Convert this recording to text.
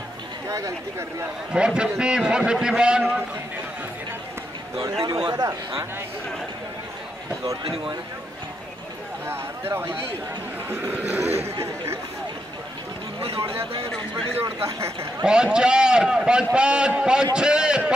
क्या गलती कर रही है? 450, 451। दौड़ते नहीं हुआ। हाँ, दौड़ते नहीं हुआ ना। यार तेरा भाई तू में दौड़ जाता है, तो उनमें नहीं दौड़ता है। 5 4, 5 5, 5 6।